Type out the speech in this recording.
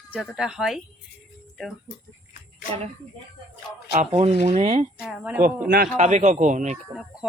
যতটা হয়। তো চলো। আপন মনে। হ্যাঁ, মানে না খাবে কখন?